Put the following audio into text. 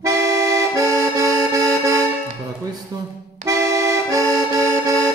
Ancora questo.